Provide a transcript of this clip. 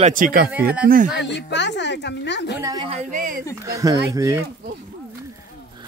La chica fitness. Allí pasa caminando. Una vez al mes, cuando hay tiempo.